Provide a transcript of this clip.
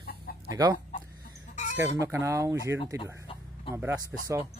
Legal? Se inscreve no meu canal, Engenheiro Interior. Um abraço, pessoal.